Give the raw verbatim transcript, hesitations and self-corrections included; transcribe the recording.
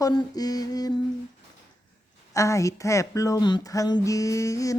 คนอื่น อ้ายแทบล้มทั้งยืน.